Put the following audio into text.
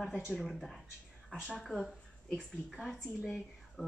Partea celor dragi. Așa că explicațiile,